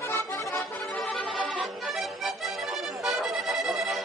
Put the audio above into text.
(no speech)